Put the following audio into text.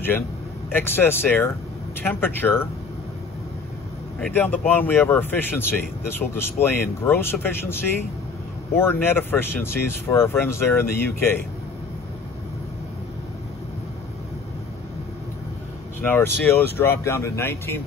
Excess air, temperature. Right down at the bottom we have our efficiency. This will display in gross efficiency or net efficiencies for our friends there in the UK. So now our CO has dropped down to 19.